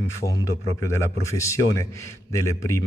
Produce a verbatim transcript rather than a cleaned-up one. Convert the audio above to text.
In fondo proprio della professione delle prime.